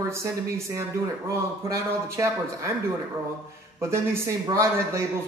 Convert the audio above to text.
Send to me, say I'm doing it wrong. Put on all the chapboards, I'm doing it wrong. But then these same broadhead labels